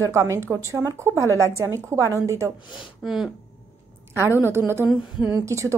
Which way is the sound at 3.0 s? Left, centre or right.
Centre.